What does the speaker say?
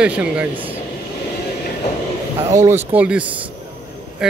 Guys, I always call this.